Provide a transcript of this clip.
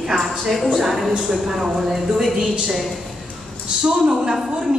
Efficace usare le sue parole, dove dice: sono una formica.